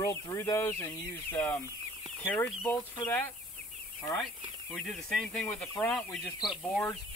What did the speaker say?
Drilled through those and used carriage bolts for that. All right, we did the same thing with the front. We just put boards.